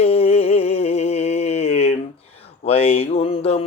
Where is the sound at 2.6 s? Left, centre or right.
Left.